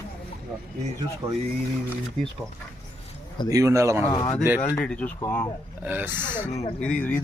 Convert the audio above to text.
ఇది చూసుకో, ఇది తీసుకో. ఇవి ఉండాలి మనకు. అదే వ్యాలిడిటీ చూసుకో. ఎస్. ఇది.